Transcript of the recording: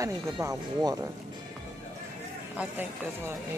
I need to buy water. I think that's what I need.